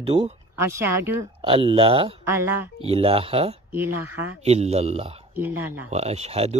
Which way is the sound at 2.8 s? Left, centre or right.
Right.